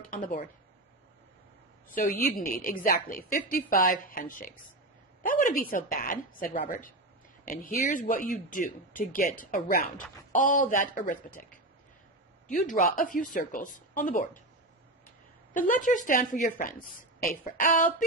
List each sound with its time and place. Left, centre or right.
0.1 s a woman's voice: left
2.0 s a woman's voice: left
15.5 s a woman's voice: left